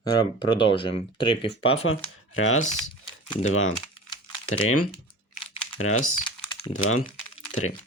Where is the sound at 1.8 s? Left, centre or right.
Left.